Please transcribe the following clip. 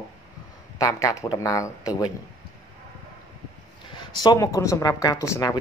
តាមការធ្វើដំណើរទៅវិញ។ សូមអរគុណសម្រាប់ការទស្សនា។